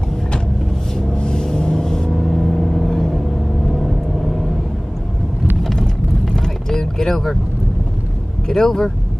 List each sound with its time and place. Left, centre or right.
0.9 s music: centre
2.1 s vehicle: centre
5.6 s vehicle: centre
8.5 s speech: centre